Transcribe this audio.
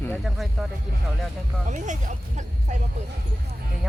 เดี๋ยวจังค่อยต่อ ได้กินข้าวแล้วจังต่อ เอาไม่ใช่จะเอาไฟมาเปิดให้กินข้าว